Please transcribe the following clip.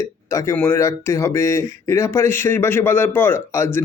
তাকে মনে রাখতে হবে। রেফারির শেষ বাঁশি বাজার পর আর্জেন্টিনা।